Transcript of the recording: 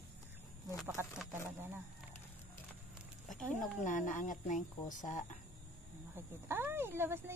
May bakat na talaga na. Pag hinog na, naangat na yung kusa. Makikita. Ay, labas na.